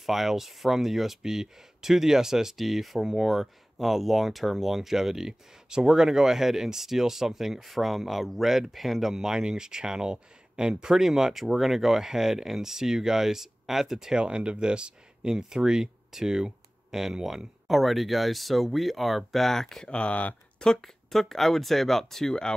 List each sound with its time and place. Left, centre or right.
0.0 s speech: centre
14.2 s speech: right; by 19.9 s centre
19.9 s speech: left
20.8 s speech: centre